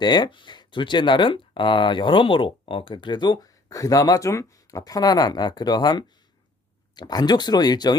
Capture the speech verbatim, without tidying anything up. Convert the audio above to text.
때 둘째 날은 아, 여러모로 어, 그- 그래도 그나마 좀 편안한 아, 그러한 만족스러운 일정이.